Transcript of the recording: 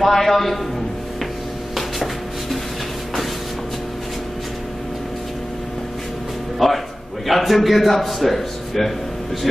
All right, we got to get upstairs, okay?